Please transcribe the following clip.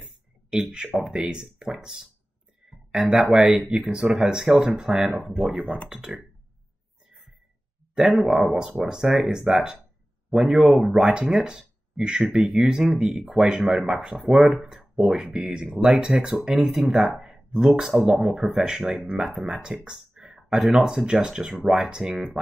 each of these points. And that way you can sort of have a skeleton plan of what you want to do. Then what I also want to say is that when you're writing it, you should be using the equation mode of Microsoft Word, or you should be using LaTeX or anything that looks a lot more professionally mathematics. I do not suggest just writing